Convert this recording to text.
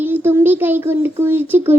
തുമ്പിക്കൈ കൊണ്ട് കുഴിച്ചു.